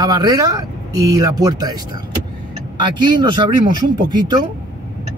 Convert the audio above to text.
La barrera y la puerta esta. Aquí nos abrimos un poquito.